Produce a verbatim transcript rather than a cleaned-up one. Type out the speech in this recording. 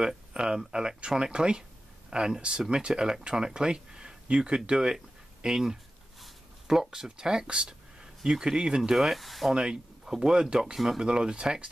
It um, electronically and submit it electronically. You could do it in blocks of text. You could even do it on a, a Word document with a lot of text.